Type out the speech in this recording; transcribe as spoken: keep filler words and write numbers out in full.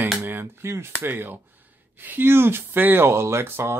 Man. Huge fail. Huge fail, Olixar.